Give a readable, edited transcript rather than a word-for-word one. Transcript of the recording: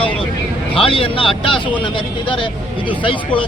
ಅವರು ದಾಳಿಯನ್ನು, ಅಟ್ಟಹಾಸವನ್ನು ಮೆರೀತಿದ್ದಾರೆ. ಇದು ಸಹಿಸಿಕೊಳ್ಳೋ.